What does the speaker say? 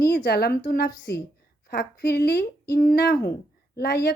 জালামতু নাফসি ফাগফিরলি ইন্নাহু লা।